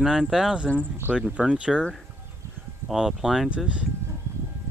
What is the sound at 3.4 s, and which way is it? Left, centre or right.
Speech, right.